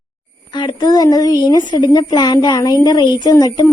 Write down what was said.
അടുത്തത് തന്നെ Venus റെഡിന്റെ plant ആണ്. അതിന്റെ റേറ്റ് വന്നിട്ട്